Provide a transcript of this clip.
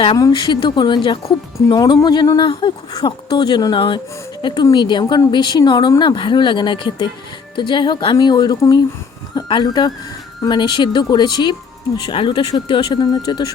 এমন সিদ্ধ করবেন যা খুব নরমও যেন না হয়, খুব শক্তও যেন না হয়, একটু মিডিয়াম, কারণ বেশি নরম না ভালো লাগে না খেতে। তো যাই হোক, আমি ওই রকমই আলুটা মানে সেদ্ধ করেছি। আলুটা সত্যি অসাধারণ হচ্ছে। তো।